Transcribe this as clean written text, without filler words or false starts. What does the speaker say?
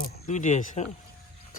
দুইটি আছে।